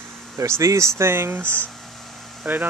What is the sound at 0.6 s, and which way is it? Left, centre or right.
Speech, right.